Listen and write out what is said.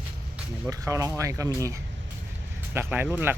เนี่ยรถเข้าร่องอ้อยก็มี หลากหลายรุ่นหลาก